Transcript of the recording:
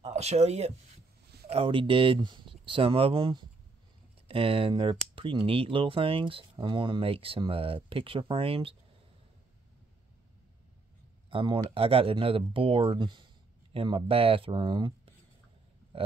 I'll show you. I already did some of them, and they're pretty neat little things. I'm going to make some picture frames. I got another board in my bathroom.